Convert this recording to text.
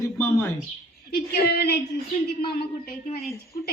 संदीप मामा आहे. इतक्या वेळ म्हणायची, संदीप मामा कुठे आहे? ती म्हणायची कुठे?